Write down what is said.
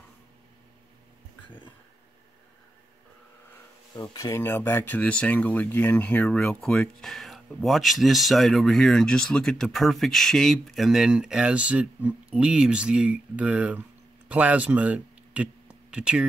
Okay, now back to this angle again here real quick. Watch this side over here and just look at the perfect shape, and then as it leaves, the plasma deteriorates.